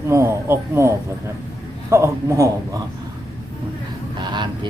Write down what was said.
โมอกโมบ่ครับ อกโมบ่ ถ้าอ่านผิด